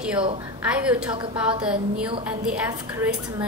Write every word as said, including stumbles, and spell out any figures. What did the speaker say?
Video, I will talk about the new M D F Christmas.